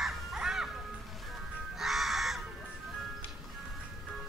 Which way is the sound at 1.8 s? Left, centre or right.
Centre.